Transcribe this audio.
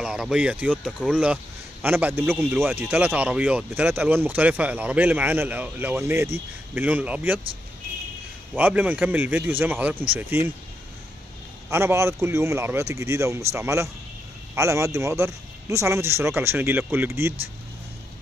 العربية تويوتا كورولا. أنا بقدم لكم دلوقتي ثلاث عربيات بثلاث ألوان مختلفة. العربية اللي معانا الأولانية دي باللون الأبيض. وقبل ما نكمل الفيديو زي ما حضراتكم شايفين أنا بعرض كل يوم العربيات الجديدة والمستعمله على قد ما أقدر. دوس علامة اشتراك علشان يجيلك كل جديد.